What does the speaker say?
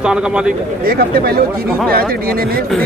स्थान का मालिक। एक हफ्ते पहले वो जी न्यूज पे आए थे डीएनए में।